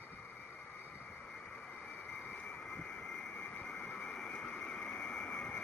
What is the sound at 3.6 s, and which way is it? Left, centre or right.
Vehicle, left.